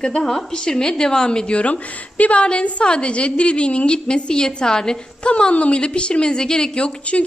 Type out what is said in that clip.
Daha pişirmeye devam ediyorum. Biberlerin sadece diriliğinin gitmesi yeterli. Tam anlamıyla pişirmenize gerek yok. Çünkü